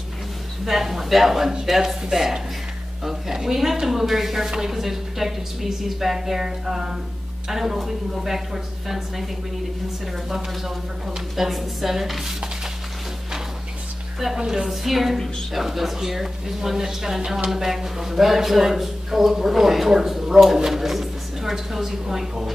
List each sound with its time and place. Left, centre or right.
0.7 s a man's voice: centre
11.1 s speech: centre
14.3 s a man's voice: centre